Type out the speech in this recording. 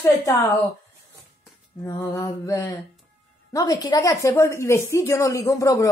Aspettavo. No, vabbè. No, perché ragazzi, poi i vestiti io non li compro proprio.